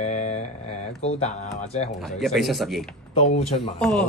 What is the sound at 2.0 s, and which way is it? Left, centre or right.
Speech, centre.